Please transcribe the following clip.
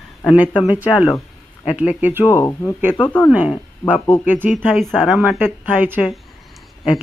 અને તમે ચાલો. એટલે કે જો હું કહેતો હતો ને બાપુ કે જી થાય સારા માટે જ થાય છે.